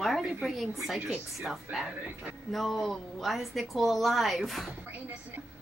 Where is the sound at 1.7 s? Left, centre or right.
Right.